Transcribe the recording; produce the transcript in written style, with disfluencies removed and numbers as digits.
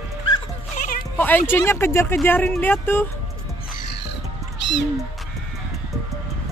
Oh, encenya kejar-kejarin, lihat tuh.